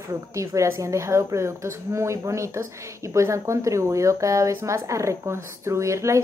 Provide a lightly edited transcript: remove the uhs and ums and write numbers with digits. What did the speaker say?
Fructíferas y han dejado productos muy bonitos y pues han contribuido cada vez más a reconstruir la